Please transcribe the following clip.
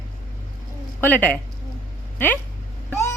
കൊല്ലട്ടെ? ഏ?